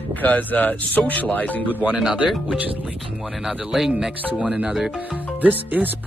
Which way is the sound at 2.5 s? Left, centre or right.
Right.